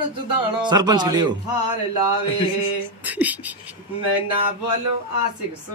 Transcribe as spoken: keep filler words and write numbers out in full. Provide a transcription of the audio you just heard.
सरपंच के लिए थार लावे। मैं ना बोलो आशिक।